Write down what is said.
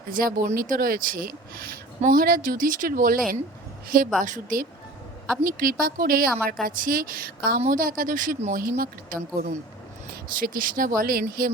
যা বর্ণিত রয়েছে, মহারাজ যুধিষ্ঠির বললেন, হে বাসুদেব, আপনি কৃপা করে আমার কাছে কামদা একাদশীর মহিমা কীর্তন করুন। শ্রীকৃষ্ণ বলেন, হে